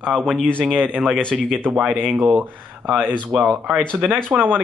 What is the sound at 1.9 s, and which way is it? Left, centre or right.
Speech, right.